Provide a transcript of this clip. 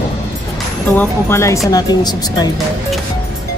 Ito nga po pala isa nating subscriber.